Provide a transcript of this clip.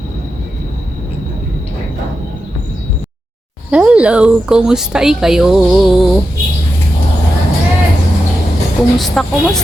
Hello, kumusta kayo? Kumusta, kumusta?